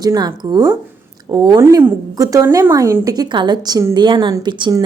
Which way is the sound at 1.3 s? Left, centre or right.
Right.